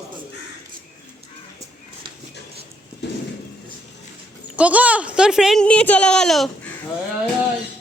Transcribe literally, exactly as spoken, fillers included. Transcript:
Cocoa তোর friend নিয়ে চলে গেল।